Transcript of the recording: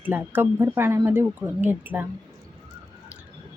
कपभर पाण्यामध्ये उकळून घेतला.